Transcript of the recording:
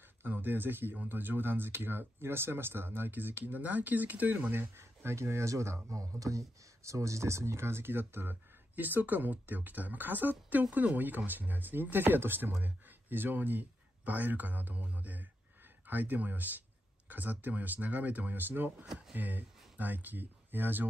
なので、ぜひ本当にジョーダン好きがいらっしゃいましたら、ナイキ好き、ナイキ好きというよりもね、ナイキのエアジョーダン、もう本当に総じてスニーカー好きだったら、一足は持っておきたい。まあ、飾っておくのもいいかもしれないです。インテリアとしてもね、非常に映えるかなと思うので、履いてもよし、飾ってもよし、眺めてもよしの、ナイキエアジョー